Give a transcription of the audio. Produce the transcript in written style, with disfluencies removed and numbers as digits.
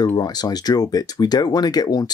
The right size drill bit. We don't want to get one